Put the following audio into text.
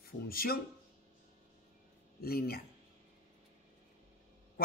Función lineal.